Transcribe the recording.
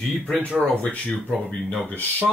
printer, of which you probably noticed some.